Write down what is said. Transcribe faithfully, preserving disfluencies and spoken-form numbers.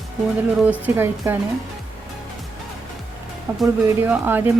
കൂന്തൽ റോസ്റ്റ് കഴിക്കാൻ. അപ്പോൾ വീഡിയോ ആദ്യം.